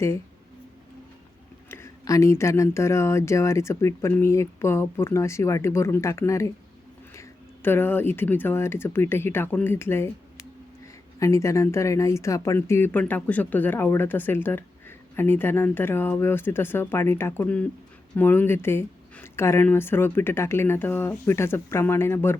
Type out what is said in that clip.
आणि त्यानंतर ज्वारीचं पीठ पण मी एक पूर्ण अशी वाटी भरून टाकणार आहे. तर इथे मी ज्वारीचं पीठही टाकून घेतलं आहे. आणि त्यानंतर आहे ना इथं आपण तीळ पण टाकू शकतो जर आवडत असेल तर. आणि त्यानंतर व्यवस्थित असं पाणी टाकून मळून घेते, कारण सर्व पीठ टाकले ना तर पिठाचं प्रमाण आहे ना भरपूर.